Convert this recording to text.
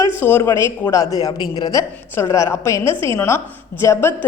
சோர்வடையக்கூடாது அப்படிங்கிறத சொல்கிறார். அப்போ என்ன செய்யணும்னா ஜெபத்தில்.